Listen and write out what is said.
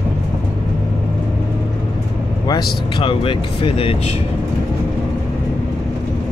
West Colwick Village.